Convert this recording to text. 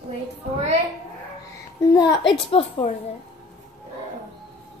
Wait for it. No, it's before that.